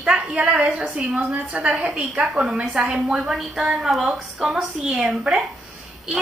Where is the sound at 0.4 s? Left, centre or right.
Right; by 5.0 s centre.